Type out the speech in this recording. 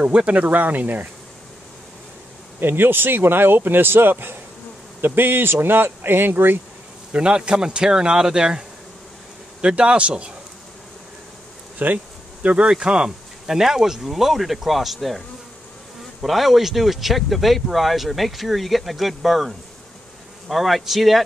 Whipping it around in there. And you'll see when I open this up, the bees are not angry. They're not coming tearing out of there. They're docile. See? They're very calm. And that was loaded across there. What I always do is check the vaporizer, make sure you're getting a good burn. All right, see that?